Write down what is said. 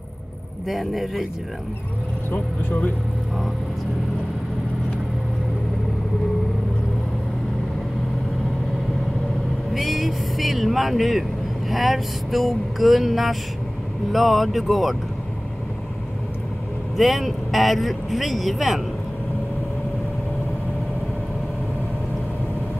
Den är riven. Så, nu kör vi. Ja. Vi filmar nu. Här stod Gunnars ladugård. Den är riven.